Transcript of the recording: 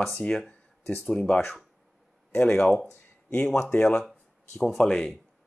Macia, textura embaixo é legal. E uma tela que, como falei,